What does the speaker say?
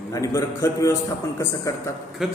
आणि बरं, खत व्यवस्थापन कसं करतात? खत.